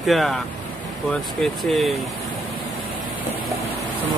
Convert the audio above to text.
Bos Kece.